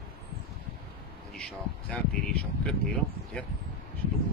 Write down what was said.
Vagyis az eltérés a kötél, ugye, és a dobó.